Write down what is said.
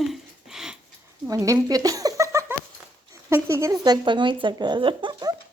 Manglimpyot. Nagsigil sa pangwit sa kaso.